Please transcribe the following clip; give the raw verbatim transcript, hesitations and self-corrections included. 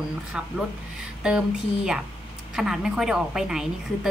ขับรถเติมทีอ่ะขนาดไม่ค่อยได้ออกไปไหนนี่คือเติม